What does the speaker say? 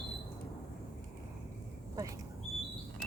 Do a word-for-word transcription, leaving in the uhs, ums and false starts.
Bye.